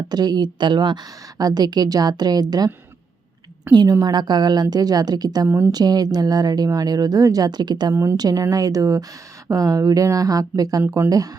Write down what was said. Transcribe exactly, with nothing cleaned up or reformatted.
ಜಾತ್ರೆ ಇತ್ತಲ್ವ, ಅದಕ್ಕೆ ಜಾತ್ರೆ ಇದ್ದರೆ ಏನೂ ಮಾಡೋಕ್ಕಾಗಲ್ಲ ಅಂತೇಳಿ ಜಾತ್ರೆಗಿಂತ ಮುಂಚೆ ಇದನ್ನೆಲ್ಲ ರೆಡಿ ಮಾಡಿರೋದು. ಜಾತ್ರೆಗಿಂತ ಮುಂಚೆನೇ ಇದು ವಿಡಿಯೋನ ಹಾಕ್ಬೇಕು ಅಂದ್ಕೊಂಡೆ.